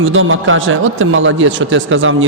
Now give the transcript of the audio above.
Вдома каже: от ти молодець, що ти сказав.